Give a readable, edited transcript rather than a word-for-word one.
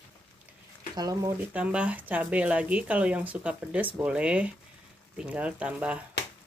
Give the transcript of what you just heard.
Kalau mau ditambah cabai lagi, kalau yang suka pedas boleh, tinggal tambah.